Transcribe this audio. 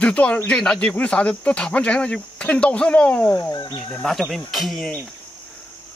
Twg tuaj ze ntawd ces kuv xav tias tuaj tham pab ntses no ces kheev ntau xwb mog. Nab coj peb mus khi.